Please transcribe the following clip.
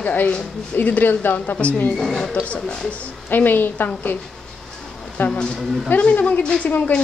Ay, i-drill down tapos may motor sa taas. Ay, may tangke. Tama. Pero may nabanggit din si ma'am kanina.